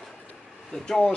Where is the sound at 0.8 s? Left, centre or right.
Centre.